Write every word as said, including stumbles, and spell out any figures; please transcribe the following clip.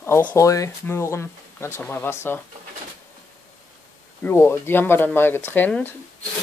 Auch Heu, Möhren, ganz normal Wasser. Jo, die haben wir dann mal getrennt.